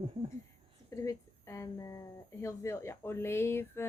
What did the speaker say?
Supergoed. En heel veel, ja, olijven.